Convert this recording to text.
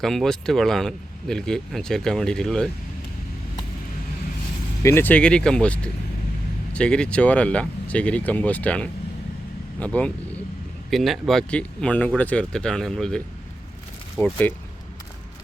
Compost വളമാണ് ഇതിലേക്ക് ഞാൻ ചേർക്കാൻ വേണ്ടിയിട്ടുള്ളത്. പിന്നെ ചകിരി കമ്പോസ്റ്റ്, ചകിരി ചോറല്ല, ചകിരി കമ്പോസ്റ്റാണ്. അപ്പം പിന്നെ ബാക്കി മണ്ണും കൂടെ ചേർത്തിട്ടാണ് നമ്മളിത് പോട്ട്.